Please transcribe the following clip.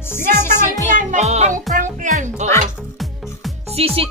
CCTV. Yan, may pang-prank yan. Oo. CCTV.